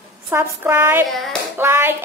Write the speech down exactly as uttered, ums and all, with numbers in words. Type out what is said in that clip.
Subscribe, like,